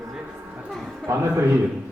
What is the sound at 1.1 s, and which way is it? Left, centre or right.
Speech, right.